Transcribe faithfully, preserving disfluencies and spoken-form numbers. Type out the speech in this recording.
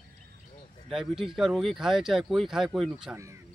Diabetes का रोगी खाए चाहे कोई खाए, कोई नुकसान नहीं है।